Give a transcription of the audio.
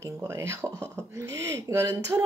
거예요. 이거는 1,000원.